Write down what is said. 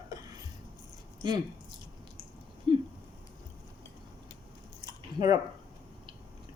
Sarap.